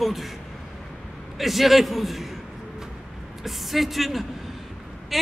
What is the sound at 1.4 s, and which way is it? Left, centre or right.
Speech, centre.